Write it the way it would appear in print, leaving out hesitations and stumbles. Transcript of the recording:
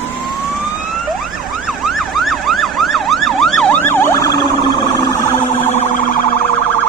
(no speech)